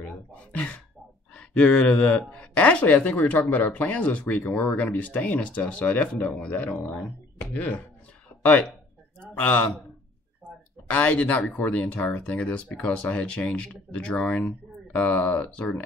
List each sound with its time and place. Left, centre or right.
0.0 s speech: left
7.3 s speech: left
10.9 s speech: centre